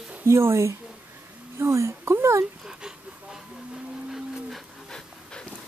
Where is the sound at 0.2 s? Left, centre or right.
Right.